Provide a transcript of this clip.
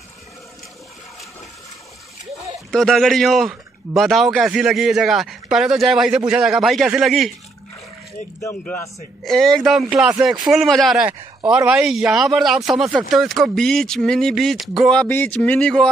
तो दगड़ियों बताओ कैसी लगी ये जगह? पहले तो जय भाई से पूछा जाएगा, भाई कैसी लगी? एकदम क्लासिक, एकदम क्लासिक, फुल मजा आ रहा है। और भाई यहाँ पर आप समझ सकते हो इसको beach, mini beach, Goa beach, mini Goa.